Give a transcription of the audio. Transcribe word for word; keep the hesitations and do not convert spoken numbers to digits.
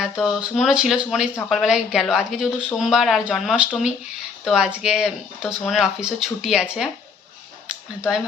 তো সুমনও ছিল, সুমনই সকালবেলায় গেল। আজকে যেহেতু সোমবার আর জন্মাষ্টমী, তো আজকে তো সুমনের অফিসও ছুটি আছে। তো আমি।